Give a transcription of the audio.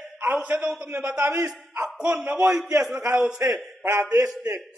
આવશે તો હું તમને બતાવીશ, આખો નવો ઇતિહાસ લખાયો છે. પણ આ દેશને